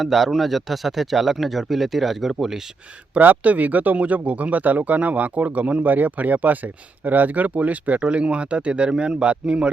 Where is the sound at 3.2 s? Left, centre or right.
Right.